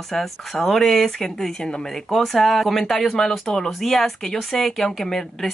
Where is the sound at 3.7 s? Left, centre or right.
Centre.